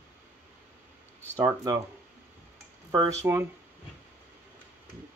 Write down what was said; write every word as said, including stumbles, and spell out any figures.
Start the first one.